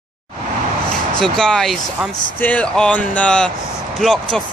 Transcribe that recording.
So guys, I'm still on the blocked off